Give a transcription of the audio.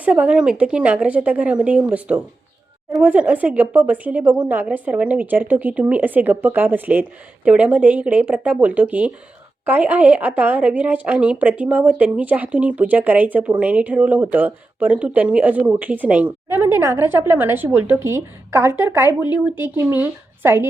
असं बघायला मिळतं की नागराज आता घरामध्ये येऊन बसतो. सर्वजण असे गप्प बसलेले बघून नागराज सर्वांना विचारतो की तुम्ही असे गप्प का बसलेत? तेवढ्यामध्ये इकडे प्रताप बोलतो की काय आहे, आता रविराज आणि प्रतिमा व तन्वीच्या हातून ही पूजा करायचं पूर्णाने ठरवलं होतं, परंतु तन्वी अजून उठलीच नाही. त्यामध्ये नागराज आपल्या मनाशी बोलतो की काल तर काय बोलली होती की मी सायली.